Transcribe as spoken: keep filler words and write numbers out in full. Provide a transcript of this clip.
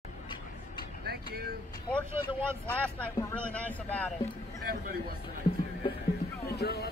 Thank you. Fortunately, the ones last night were really nice about it. Everybody was tonight, too. Yeah, yeah, yeah.